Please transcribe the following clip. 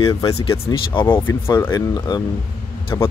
Weiß ich jetzt nicht, aber auf jeden Fall ein